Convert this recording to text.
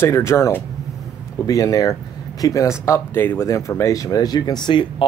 Crusader Journal will be in there, keeping us updated with information. But as you can see,